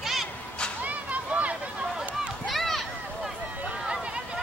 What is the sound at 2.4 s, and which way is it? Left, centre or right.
Run, centre.